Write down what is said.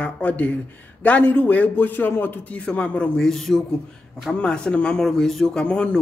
Ọ dịrị gaa n'iru wee gbochie ọma ọtụtụ ife m amarọ m eziokwu, maka mma asị na m amarọ m eziokwu amahụ na.